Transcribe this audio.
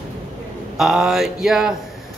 Yeah.